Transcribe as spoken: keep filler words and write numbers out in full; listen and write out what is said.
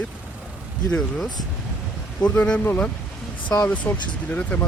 Giriyoruz. Burada önemli olan sağ ve sol çizgilere temas.